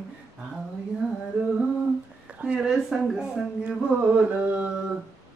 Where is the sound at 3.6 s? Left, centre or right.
Right.